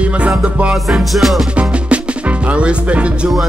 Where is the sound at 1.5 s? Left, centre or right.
Right.